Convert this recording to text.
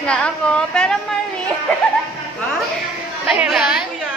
Na ako. Pero Marie. Ha? Pahiram.